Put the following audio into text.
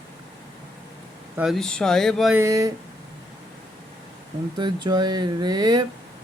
তারপর বয়ে অন্তর্জয় রে।